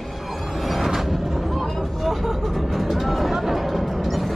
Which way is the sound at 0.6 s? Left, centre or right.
Centre.